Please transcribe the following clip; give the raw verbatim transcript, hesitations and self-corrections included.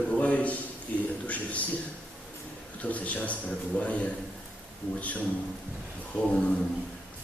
Перебувають і душі всіх, хто в цей час перебуває у цьому духовному.